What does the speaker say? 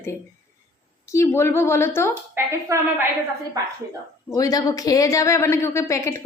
কি বলবো বলো তো? প্যাকেট করে আমার বাড়িতে তাড়াতাড়ি পাঠিয়ে দাও। ওই দেখো খেয়ে যাবে আবার নাকি ওকে প্যাকেট।